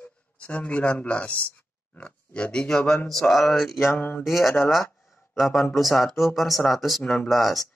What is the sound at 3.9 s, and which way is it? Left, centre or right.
Speech, left.